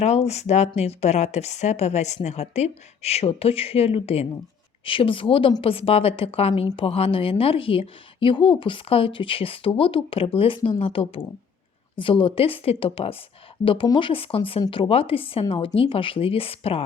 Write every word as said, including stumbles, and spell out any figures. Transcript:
Здатний вбирати в себе весь негатив, що оточує людину. Щоб згодом позбавити камінь поганої енергії, його опускають у чисту воду приблизно на добу. Золотистий топаз допоможе сконцентруватися на одній важливій справі.